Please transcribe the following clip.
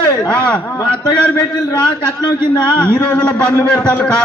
మా అత్తగారు పెట్టిన రా కట్నం కింద. ఈ రోజుల్లో బండ్లు పెడతారు.